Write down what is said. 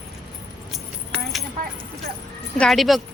गाडी बघ.